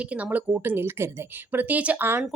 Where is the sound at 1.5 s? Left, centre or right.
Right.